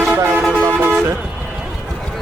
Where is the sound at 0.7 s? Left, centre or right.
Right.